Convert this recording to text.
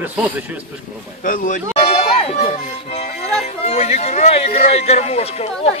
Солнце еще и вспышку врубает. Колодник. Ой, играй, играй, гармошка. Ох.